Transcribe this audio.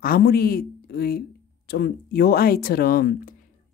아무리 좀 요 아이처럼.